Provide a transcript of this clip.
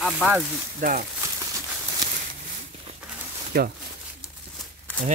A base da... Aqui, ó. Tá.